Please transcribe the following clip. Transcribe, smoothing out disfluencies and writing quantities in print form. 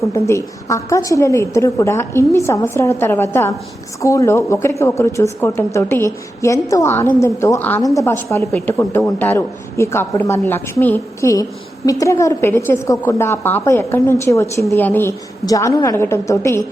ఉంటుంది. అక్కా చెల్లెలు ఇద్దరూ కూడా ఇన్ని సంవత్సరాల తర్వాత స్కూల్లో ఒకరికి ఒకరు చూసుకోవటంతో ఎంతో ఆనందంతో ఆనంద బాష్పాలు పెట్టుకుంటూ ఉంటారు. ఇక అప్పుడు మన లక్ష్మికి మిత్రగారు పెళ్లి చేసుకోకుండా ఆ పాప ఎక్కడి నుంచి వచ్చింది అని జానుని అడగటంతో.